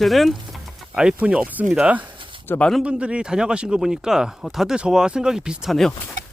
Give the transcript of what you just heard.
는 아이폰이 없습니다. 자, 많은 분들이 다녀가신 거 보니까 다들 저와 생각이 비슷하네요.